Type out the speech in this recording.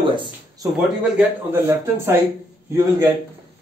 S. So what you will get on the left hand side, you will get